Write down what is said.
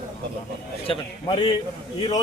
చెప్పండి. మరి ఈ రోజు.